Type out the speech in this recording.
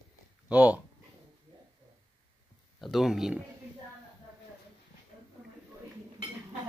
Ó. Tá dormindo.